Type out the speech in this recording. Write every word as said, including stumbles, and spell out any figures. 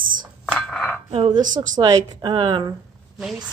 Oh, this looks like, um, maybe